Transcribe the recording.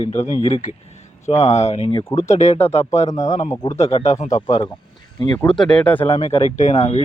அப்படின்றதும் இருக்குது. ஸோ நீங்கள் கொடுத்த டேட்டா தப்பாக இருந்தால் தான் நம்ம கொடுத்த கட் ஆஃபும் தப்பாக இருக்கும். நீங்கள் கொடுத்த டேட்டாஸ் எல்லாமே கரெக்டு, நான்.